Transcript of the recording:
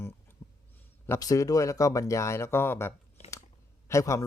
รับซื้อด้วยแล้วก็บรรยายแล้วก็แบบ ให้ความ